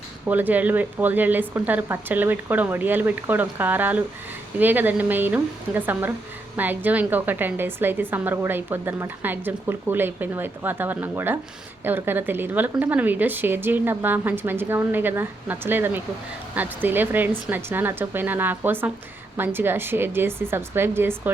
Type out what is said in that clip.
పూల జడలు వేసుకుంటారు, పచ్చళ్ళు పెట్టుకోవడం, వడియాలు పెట్టుకోవడం, కారాలు, ఇవే కదండి మెయిన్. ఇంకా సమ్మర్ మ్యాక్సిమం ఇంకా ఒక 10 డేస్లో అయితే సమ్మర్ కూడా అయిపోద్ది అనమాట. Maximum cool cool అయిపోయింది వాతావరణం కూడా. ఎవరికైనా తెలియని వాళ్ళకుంటే మన వీడియోస్ షేర్ చేయండి అబ్బా, మంచి మంచిగా ఉన్నాయి కదా. నచ్చలేదా మీకు? నచ్చుతీలే ఫ్రెండ్స్, నచ్చినా నచ్చకపోయినా నా కోసం మంచిగా షేర్ చేసి సబ్స్క్రైబ్ చేసుకోండి.